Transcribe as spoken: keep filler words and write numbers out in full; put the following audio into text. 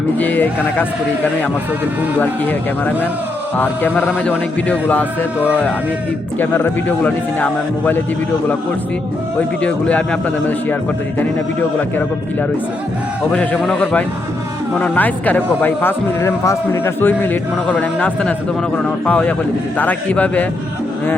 আমি যে এখানে কাজ করি, এখানে আমার সৌদির বন্ধু আর কি, ক্যামেরাম্যান। আর ক্যামেরার মধ্যে অনেক ভিডিওগুলো আছে, তো আমি এই ক্যামেরার ভিডিওগুলো নিছি না, আমার মোবাইলে যে ভিডিওগুলো করছি ওই ভিডিওগুলো আমি আপনাদের মধ্যে শেয়ার করতেছি। জানি না ভিডিওগুলো কীরকম ক্লিয়ার হয়েছে। অবশেষে মনে করবেন মনে নাইস কারে কো ভাই, পাঁচ মিনিট পাঁচ মিনিট আর ছয় মিনিট মনে করবেন আমি নাচতে নাচতে তো মনে করেন আমার পা হইয়া ফেলে দিচ্ছি। তারা কীভাবে।